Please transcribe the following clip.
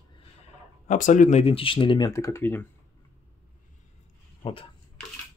Абсолютно идентичные элементы, как видим. Вот.